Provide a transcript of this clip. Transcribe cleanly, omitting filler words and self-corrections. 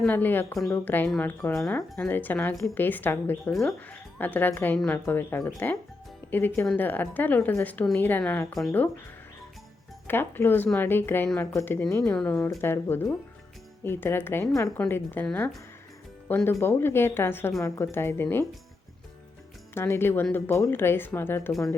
ನಲ್ಲಿ ಹಾಕ್ಕೊಂಡು ಗ್ರೈಂಡ್ ಮಾಡ್ಕೊಳ್ಳೋಣ. ಅಂದರೆ ಚೆನ್ನಾಗಿ ಪೇಸ್ಟ್ ಆಗಬೇಕು ಅದು, ಆ ಥರ ಗ್ರೈಂಡ್ ಮಾಡ್ಕೋಬೇಕಾಗುತ್ತೆ. ಇದಕ್ಕೆ ಒಂದು ಅರ್ಧ ಲೋಟದಷ್ಟು ನೀರನ್ನು ಹಾಕ್ಕೊಂಡು ಕ್ಯಾಪ್ ಕ್ಲೋಸ್ ಮಾಡಿ ಗ್ರೈಂಡ್ ಮಾಡ್ಕೊತಿದ್ದೀನಿ. ನೀವು ನೋಡ್ತಾ ಇರ್ಬೋದು, ಈ ಥರ ಗ್ರೈಂಡ್ ಮಾಡ್ಕೊಂಡಿದ್ದನ್ನು ಒಂದು ಬೌಲ್ಗೆ ಟ್ರಾನ್ಸ್ಫರ್ ಮಾಡ್ಕೊತಾ ಇದ್ದೀನಿ. ನಾನಿಲ್ಲಿ ಒಂದು ಬೌಲ್ ರೈಸ್ ಮಾತ್ರ ತೊಗೊಂಡಿದ್ದೀನಿ.